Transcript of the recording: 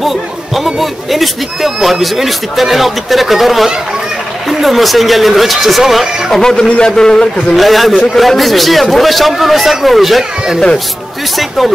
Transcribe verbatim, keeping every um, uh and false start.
Bu ama bu en üst ligde var bizim. En üst ligden en alt liglere kadar var. Bilmiyorum nasıl engellenir açıkçası ama. Ama orada milyar dolarlar kazanıyor. Yani, ya biz bir şey ya burada şampiyon olsak ne olacak? Yani Evet. Düşsek ne olacak?